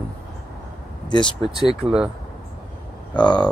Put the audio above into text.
This particular